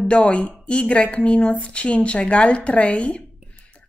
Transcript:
2, y minus 5 egal 3.